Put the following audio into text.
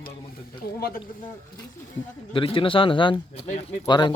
Kung madagdag na. Diretso na sana, san? Para.